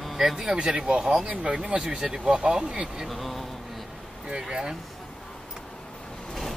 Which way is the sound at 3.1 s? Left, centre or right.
Centre.